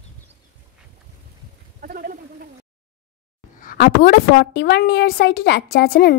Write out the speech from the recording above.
അപ്പോൾ ഇവിടെ 41 ഇയേഴ്സ് ആയിട്ടൊരു അച്ചാച്ചനുണ്ട്.